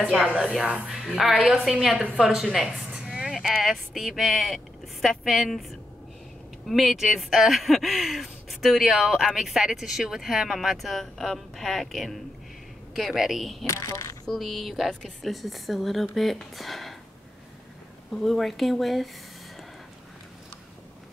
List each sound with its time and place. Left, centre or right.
0.4 s speech: centre
2.5 s a sound: centre
3.4 s speech: centre
10.8 s speech: centre
13.7 s speech: left
14.3 s speech: centre
18.1 s speech: centre